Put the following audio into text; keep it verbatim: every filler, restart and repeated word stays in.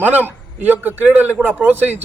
మనం ఈ యొక్క క్రీడల్ని కూడా ప్రోత్సహించి.